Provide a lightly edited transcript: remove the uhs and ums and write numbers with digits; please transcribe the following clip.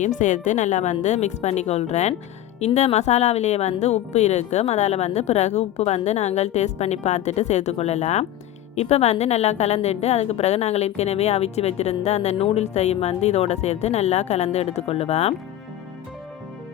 சேர்த்து நல்லா வந்து மிக்ஸ் பண்ணிக்கொள்கிறேன். இந்த மசாலாவிலேயே வந்து உப்பு இருக்கும், அதால் வந்து பிறகு உப்பு வந்து நாங்கள் டேஸ்ட் பண்ணி பார்த்துட்டு சேர்த்துக்கொள்ளலாம். இப்போ வந்து நல்லா கலந்துட்டு அதுக்கு பிறகு நாங்கள் ஏற்கனவே அவிச்சு வச்சிருந்த அந்த நூடுல்ஸையும் வந்து இதோடு சேர்த்து நல்லா கலந்து எடுத்துக்கொள்ளுவோம்.